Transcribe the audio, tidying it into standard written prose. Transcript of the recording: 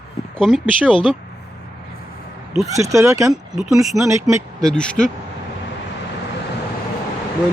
Komik bir şey oldu. Dut sirtelerken dutun üstünden ekmek de düştü.